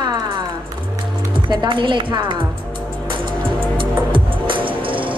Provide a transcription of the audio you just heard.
เชิญด้านนี้เลยค่ะ